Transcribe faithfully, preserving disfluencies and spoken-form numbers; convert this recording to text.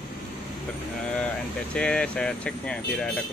N T C saya ceknya tidak ada.